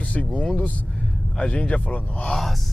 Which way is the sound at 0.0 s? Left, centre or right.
Left.